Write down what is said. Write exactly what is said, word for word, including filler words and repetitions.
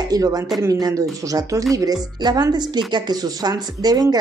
Y lo van terminando en sus ratos libres, la banda explica que sus fans deben